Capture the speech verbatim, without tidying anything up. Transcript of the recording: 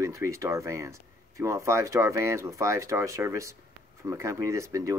And three star vans. If you want five star vans with five star service from a company that's been doing